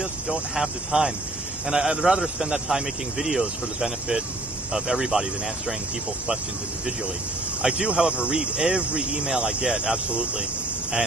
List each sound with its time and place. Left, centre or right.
0.6 s a man's voice: centre
7.6 s speech: centre